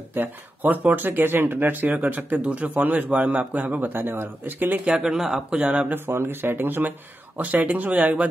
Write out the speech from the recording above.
सकते हैं। हॉटस्पॉट से कैसे इंटरनेट शेयर कर सकते हैं दूसरे फोन में, इस बारे में आपको यहाँ पे बताने वाला हूँ। इसके लिए क्या करना, आपको जाना है अपने फोन की सेटिंग्स में, और सेटिंग्स में जाने के बाद।